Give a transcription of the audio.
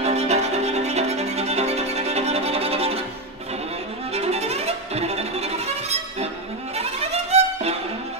(no speech)